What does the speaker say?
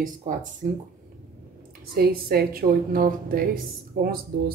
4, 5, 6, 7, 8, 9, 10, 11, 12.